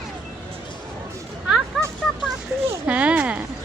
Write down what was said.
আকাশটা পাকিয়ে। হ্যাঁ।